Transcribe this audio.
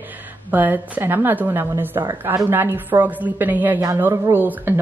But, and I'm not doing that when it's dark. I do not need frogs leaping in here. Y'all know the rules.